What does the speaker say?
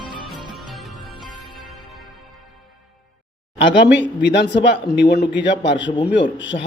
आगामी विधानसभा निवडणुकीच्या पार्श्वभूमीवर.